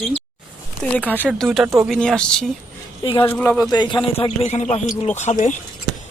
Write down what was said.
তো এই যে ঘাসের দুইটা টবি নিয়ে আসছি, এই ঘাসগুলো আপাতত এইখানেই থাকবে, এখানে পাখিগুলো খাবে।